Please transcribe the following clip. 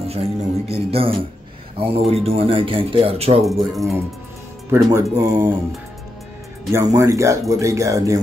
I'm saying? You know, he get it done. I don't know what he doing now. He can't stay out of trouble, but pretty much Young Money got what they got, and then